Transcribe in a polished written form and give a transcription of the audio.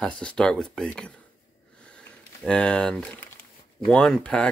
Has to start with bacon. And one pack.